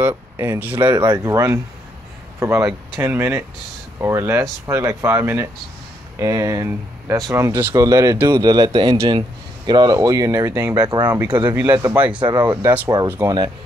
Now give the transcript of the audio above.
Up and just let it like run for about like 10 minutes or less, probably like 5 minutes. And that's what I'm just gonna let it do, to let the engine get all the oil and everything back around. Because if you let the bike set out, that's where I was going at.